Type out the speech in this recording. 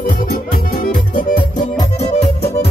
(no speech)